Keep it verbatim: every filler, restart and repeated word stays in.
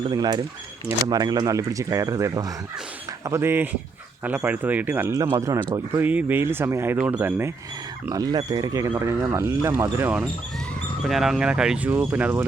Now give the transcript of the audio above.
നിങ്ങളാരും ഇങ്ങനത്തെ മരങ്ങളിലൊന്നും അള്ളിപ്പിടിച്ച് കയറരുത് കേട്ടോ. അപ്പോൾ ദേ നല്ല പഴുത്തത് കിട്ടി, നല്ല മധുരമാണ് കേട്ടോ. ഇപ്പോൾ ഈ വെയിൽ സമയം ആയതുകൊണ്ട് തന്നെ നല്ല പേരയ്ക്കൊക്കെ എന്ന് പറഞ്ഞു കഴിഞ്ഞാൽ നല്ല മധുരമാണ്. അപ്പോൾ ഞാൻ അങ്ങനെ കഴിച്ചു. പിന്നെ അതുപോലെ.